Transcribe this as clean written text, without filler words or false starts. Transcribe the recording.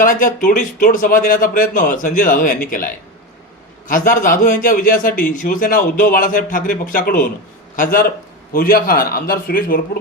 तोडीस तोड सभा देण्याचा प्रयत्न संजय जाधव यांनी केला आहे. खासदार जाधव यांच्या विजयासाठी शिवसेना उद्धव बाळासाहेब ठाकरे पक्षाकडून खासदार फौजिया खान, आमदार सुरेश.